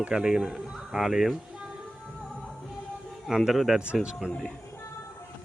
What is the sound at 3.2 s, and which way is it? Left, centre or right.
Speech, centre.